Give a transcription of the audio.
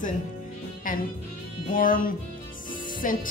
And warm scent.